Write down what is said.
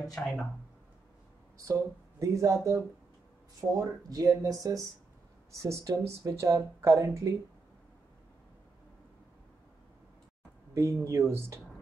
China. So these are the four GNSS systems which are currently being used.